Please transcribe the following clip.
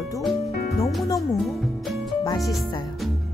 너무너무 맛있어요.